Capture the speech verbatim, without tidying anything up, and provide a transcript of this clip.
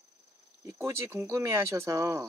이 꼬지 궁금해 하셔서.